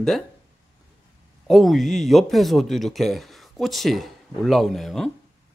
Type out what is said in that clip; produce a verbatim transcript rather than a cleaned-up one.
근데 어우, 이 옆에서도 이렇게 꽃이 올라오네요.